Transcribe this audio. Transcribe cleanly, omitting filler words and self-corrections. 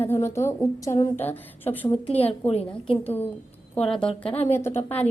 সাধারণত উচ্চারণটা সবসময় ক্লিয়ার করি না, কিন্তু করা দরকার। আমি এতটা পারি।